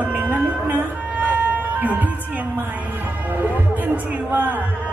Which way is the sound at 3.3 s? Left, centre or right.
Right.